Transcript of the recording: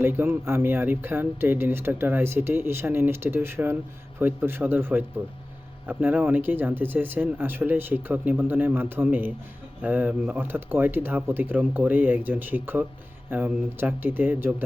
আলাইকুম, আমি Arif Khan, trade instructor ICT, Ishan institution, Faridpur Sadar, Faridpur. আপনারা অনেকেই জানতে চেয়েছেন আসলে শিক্ষক নিবন্ধনের মাধ্যমে অর্থাৎ কয়টি ধাপ অতিক্রম করেই একজন শিক্ষক চাকরিতে যোগদান।